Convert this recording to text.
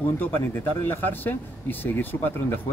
Punto para intentar relajarse y seguir su patrón de juego.